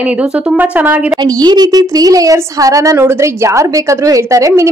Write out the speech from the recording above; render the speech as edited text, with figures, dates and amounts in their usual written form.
ಇದು. ಸೊ ತುಂಬಾ ಚೆನ್ನಾಗಿದೆ. ಅಂಡ್ ಈ ರೀತಿ 3 ಲೇಯರ್ಸ್ ಹಾರನ ನೋಡಿದ್ರೆ ಯಾರು ಬೇಕಾದ್ರೂ ಹೇಳ್ತಾರೆ.